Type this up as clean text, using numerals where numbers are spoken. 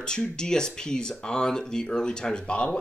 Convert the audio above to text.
Two DSPs on the Early Times bottle.